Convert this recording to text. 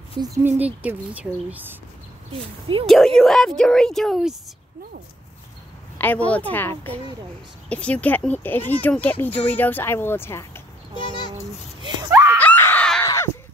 He's like Doritos. Do you have Doritos? No. I will attack. Doritos. If you don't get me Doritos, I will attack.